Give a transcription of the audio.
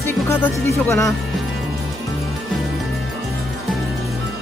していく形でしょうかな。